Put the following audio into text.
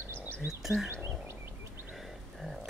Это